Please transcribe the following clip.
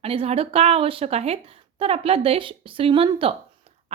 आणि झाडं का आवश्यक आहेत? तर आपला देश श्रीमंत.